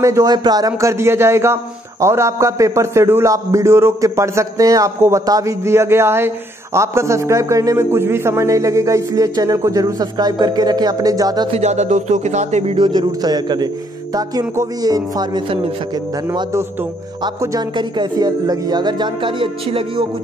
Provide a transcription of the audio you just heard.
में जो है प्रारंभ कर दिया जाएगा और आपका पेपर शेड्यूल आप वीडियो रोक के पढ़ सकते हैं, आपको बता भी दिया गया है। आपका सब्सक्राइब करने में कुछ भी समय नहीं लगेगा, इसलिए चैनल को जरूर सब्सक्राइब करके रखें। अपने ज़्यादा से ज़्यादा दोस्तों के साथ ये वीडियो जरूर शेयर करें ताकि उनको भी ये इन्फॉर्मेशन मिल सके। धन्यवाद दोस्तों। आपको जानकारी कैसी लगी? अगर जानकारी अच्छी लगी हो कुछ।